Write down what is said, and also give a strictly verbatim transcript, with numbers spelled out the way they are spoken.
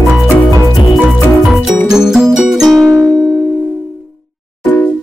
(no speech)